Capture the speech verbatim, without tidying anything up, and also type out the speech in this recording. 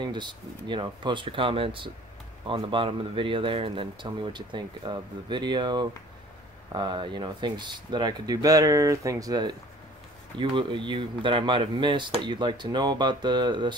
Just, you know, post your comments on the bottom of the video there, and then tell me what you think of the video. Uh, you know, things that I could do better, things that you you that I might have missed that you'd like to know about the, the